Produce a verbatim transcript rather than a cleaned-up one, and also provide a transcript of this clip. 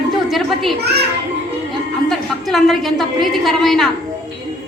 లడ్డు తిరుపతి అందరి భక్తులందరికీ ఎంతో ప్రీతికరమైన.